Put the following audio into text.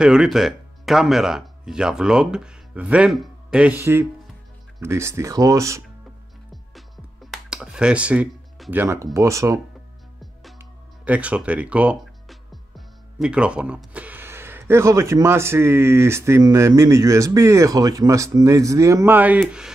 Θεωρείται κάμερα για vlog, δεν έχει δυστυχώς θέση για να κουμπώσω εξωτερικό μικρόφωνο. Έχω δοκιμάσει στην mini USB, έχω δοκιμάσει στην HDMI.